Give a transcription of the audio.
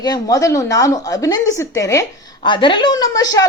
ಮೊದಲು ನಾನು ಅಭಿನಂದಿಸುತ್ತೇನೆ. ಅದರಲ್ಲೂ ನಮ್ಮ ಶಾಲೆ.